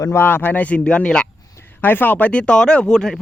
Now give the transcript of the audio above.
พิ่นว่าภายในสิ้นเดือนนี่ล่ะ ให้ฟ้าวไปติดต่อเด้อ ผู้